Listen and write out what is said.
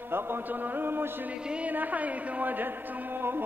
فاقتلوا المشركين حيث وجدتموهم.